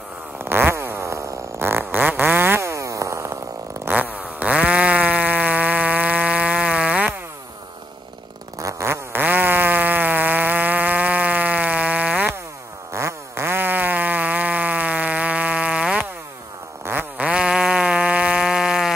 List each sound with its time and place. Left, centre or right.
0.4 s fart: right
1.6 s fart: right
2.6 s a sound: right
3.9 s fart: right
8.5 s fart: right
8.8 s fart: right
9.2 s insect: right
12.9 s fart: right; by 16.0 s centre
17.2 s insect: centre